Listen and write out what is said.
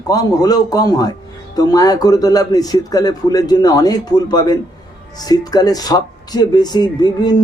কম হলেও কম হয়। তো মায়া করে তো লাভ নেই। শীতকালে ফুলের জন্য অনেক ফুল পাবেন। শীতকালে সবচেয়ে বেশি বিভিন্ন।